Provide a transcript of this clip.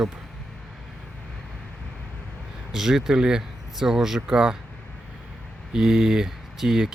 Жителі цього ЖК і ті, які